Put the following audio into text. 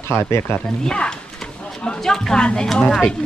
ถ่ายไปอากาศทางนี้ นางเอก